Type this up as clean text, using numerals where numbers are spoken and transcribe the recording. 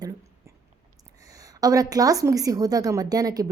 ಅವರ ಕ್ಲಾಸ್ ಮುಗಿಸಿ ಹೋದಾಗ ಮಧ್ಯಾಹ್ನಕ್ಕೆ.